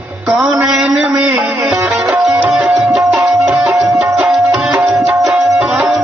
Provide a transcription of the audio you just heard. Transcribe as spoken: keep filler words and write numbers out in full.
कौनैन में।